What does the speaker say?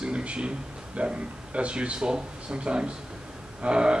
In the machine. That's useful sometimes.